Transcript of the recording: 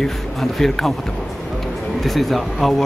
And feel comfortable. This is our